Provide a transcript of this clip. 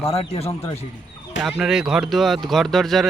ভাড়াটিয়া সন্ত্রাসী। তা আপনার এই ঘর দরজার।